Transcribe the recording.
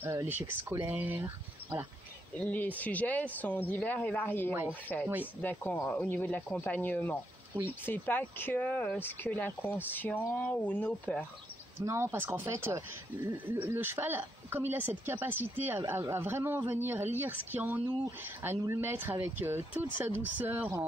L'échec scolaire, voilà. Les sujets sont divers et variés en fait, au niveau de l'accompagnement. Oui. C'est pas que ce que l'inconscient ou nos peurs. Non, parce qu'en fait, le cheval, comme il a cette capacité à vraiment venir lire ce qui est en nous, à nous le mettre avec toute sa douceur.